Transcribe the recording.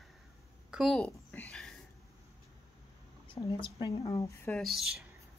Cool. So let's bring our first